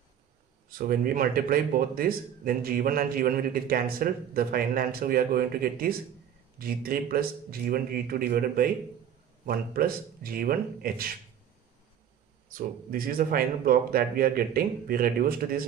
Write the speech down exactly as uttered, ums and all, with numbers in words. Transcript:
So when we multiply both this, then G one and G one will get cancelled. The final answer we are going to get is G three plus G one G two divided by one plus G one H. So this is the final block that we are getting. We reduced this.